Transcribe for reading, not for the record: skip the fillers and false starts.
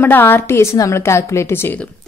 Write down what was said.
നമ്മുടെ RTH നമ്മൾ calculate ചെയ്തു.